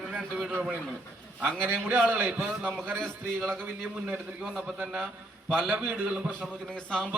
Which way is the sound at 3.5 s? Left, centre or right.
Right.